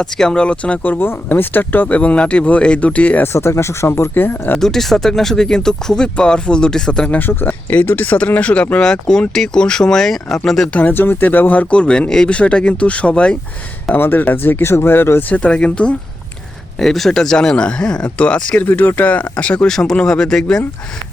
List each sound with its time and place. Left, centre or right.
0.0 s speech: centre
3.3 s speech: left
4.6 s speech: centre
7.1 s speech: left
8.8 s speech: centre
10.7 s speech: left
13.9 s speech: left
15.3 s speech: left
16.7 s speech: centre
18.6 s speech: left
19.6 s speech: centre